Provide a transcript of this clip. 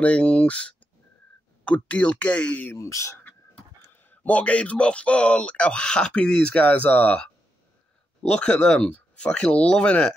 Good Deal Games. More games, more fun. Look how happy these guys are. Look at them. Fucking loving it.